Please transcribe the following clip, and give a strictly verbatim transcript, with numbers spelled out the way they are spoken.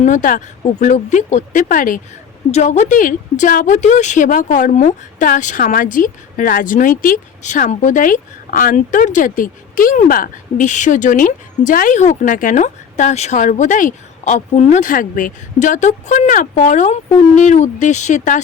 পূর্ণতা উপলব্ধি করতে পারে। জগতের যাবতীয় সেবাকর্ম, তা সামাজিক, রাজনৈতিক, সাম্প্রদায়িক, আন্তর্জাতিক কিংবা বিশ্বজনীন যাই হোক না কেন, তা সর্বদাই অপূর্ণ থাকবে যতক্ষণ না পরম পুণ্যের উদ্দেশ্যে তা।